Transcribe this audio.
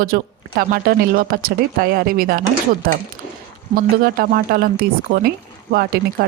రోజు టమాటా నిల్వ పచ్చడి తయారీ విధానం చూద్దాం. ముందుగా టమాటాలను తీసుకొని వాటిని.